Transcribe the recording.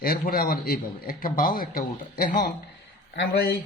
এরপরে আবার এইভাবে একটা বাও একটা উল্টা। এখন আমরা এই